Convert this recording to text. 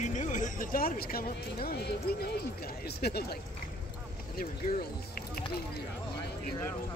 The daughters come up to Mel and go, "We know you guys." Like, and they were girls.